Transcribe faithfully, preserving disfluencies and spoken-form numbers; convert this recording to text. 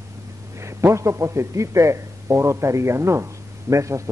Πώς τοποθετείται ο Ροταριανός μέσα στο